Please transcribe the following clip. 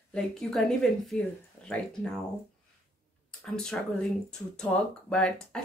Like, you can even feel right now I'm struggling to talk, but at